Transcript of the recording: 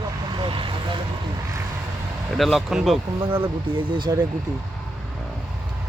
এটা লক্ষণভোগ। লক্ষণভোগ গুটি, এই যে সাইডে গুটি।